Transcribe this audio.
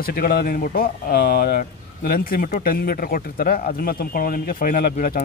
ಸಿಟಿಗಳಲ್ಲಿ ನಿಂದ್ಬಿಟ್ಟು length limit 10 metre ಕೊಟ್ಟಿರ್ತಾರೆ. ಅದ್ರ ಮೇಲೆ ತುಂಬ್ಕೊಂಡು ನಿಮಗೆ ಫೈನಲ್ ಬೀಳೋ ಚಾನ್ಸ್.